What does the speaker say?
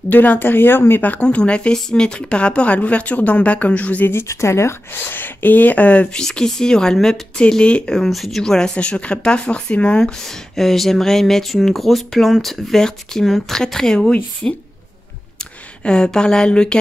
De l'intérieur, mais par contre on l'a fait symétrique par rapport à l'ouverture d'en bas comme je vous ai dit tout à l'heure. Et puisqu'ici il y aura le meuble télé, on s'est dit que voilà, ça choquerait pas forcément. J'aimerais y mettre une grosse plante verte qui monte très très haut ici. Par là le